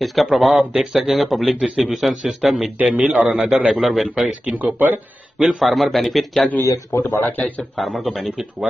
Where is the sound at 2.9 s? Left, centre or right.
Right.